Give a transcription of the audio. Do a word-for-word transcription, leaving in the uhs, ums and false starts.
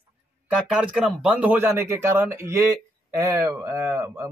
का कार्यक्रम बंद हो जाने के कारण ये ए, ए,